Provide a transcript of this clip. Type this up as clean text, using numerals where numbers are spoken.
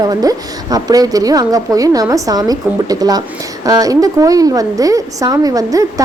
வந்து அப்படியே தெரியும். அங்கே போய் நாம் சாமி கும்பிட்டுக்கலாம். இந்த கோயில் வந்து சாமி வந்து.